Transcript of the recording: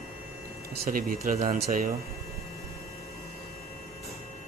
यसरी भित्र जान्छ यो।